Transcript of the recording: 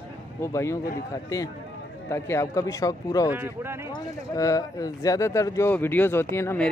वो भाइयों को दिखाते हैं ताकि आपका भी शौक़ पूरा हो जाए। ज़्यादातर जो वीडियोस होती हैं ना मेरी।